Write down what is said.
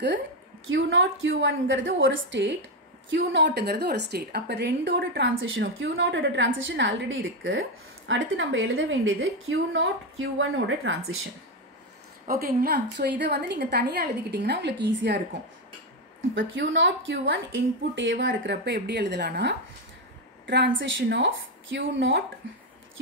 Q0 Q1ங்கிறது ஒரு state, Q0ங்கிறது ஒரு state. அப்போ ரெண்டோட டிரான்சிஷனும், Q0ஓட டிரான்சிஷன் ஆல்ரெடி இருக்குது. அடுத்து நம்ம எழுத வேண்டியது Q0 Q1ஓட டிரான்சிஷன். ஓகேங்களா? ஸோ இதை வந்து நீங்கள் தனியாக எழுதிக்கிட்டிங்கன்னா உங்களுக்கு ஈஸியாக இருக்கும். இப்போ Q0 Q1 input ஏவாக இருக்கிறப்ப எப்படி எழுதலாம்னா, transition of Q0.